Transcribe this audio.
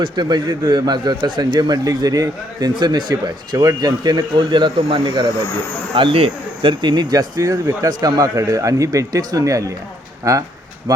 गोष्ट म्हणजे माझं आता संजय मंडलिक जरी त्यांचं नशीब आहे, शेवट जनतेने कौल दिला तो मान्य करायला पाहिजे. आले तर त्यांनी जास्तीत जास्त विकास कामाकडे आणि ही बेंटेक्स जुनी आली आहे. हां.